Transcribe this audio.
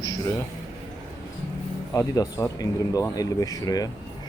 Euroya. Adidas var indirimde olan 55 euroya.